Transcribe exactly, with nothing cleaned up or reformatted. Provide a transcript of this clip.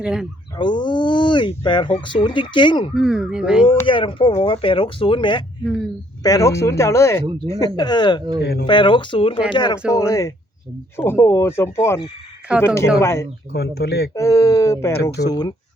นั่น โอ้ยแปดหกศูนย์จริง อืมเห็นไหม ๆโอ้ยายทองโพบอกว่าแปดหกศูนย์แหม อืม แปดหกศูนย์เจ้าเลย ศูนย์ศูนย์นั่น เออ แปดหกศูนย์ของยายทองโพเลย โอ้โหสมพร เข้าตรง เพิ่นคิดไว้ ก่อนตัวเลข เออแปดหกศูนย์